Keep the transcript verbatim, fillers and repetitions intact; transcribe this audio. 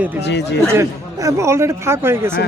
জি জি। যে অলরেডি ফাঁক হয়ে গেছে।